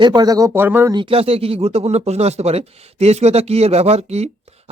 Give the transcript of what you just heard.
এরপরে দেখো পরমাণু নিউক্লিয়াস থেকে কী কী গুরুত্বপূর্ণ প্রশ্ন আসতে পারে। তেজস্ক্রিয়তা কী, এর ব্যবহার কী,